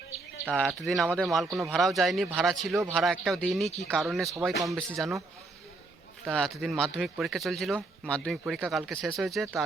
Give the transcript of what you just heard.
তা এতদিন আমাদের মাল কোনো ভাড়াও যায়নি, ভাড়া ছিল, ভাড়া একটাও দিইনি, কী কারণে সবাই কম বেশি জানো। তা এতদিন মাধ্যমিক পরীক্ষা চলছিল, মাধ্যমিক পরীক্ষা কালকে শেষ হয়েছে। তা।